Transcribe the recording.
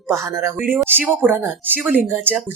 पाहणार आहोत. व्हिडिओ शिवपुराणात शिवलिंगाच्या.